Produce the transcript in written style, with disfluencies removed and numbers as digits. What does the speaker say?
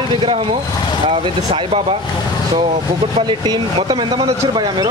విగ్రహము with Saibaba. So Kukatpally team మొత్తం ఎంతమంది వచ్చారు భయ్యా మీరు?